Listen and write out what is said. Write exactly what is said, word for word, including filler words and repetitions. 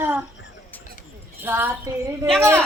ராத்திரி. ஏங்க?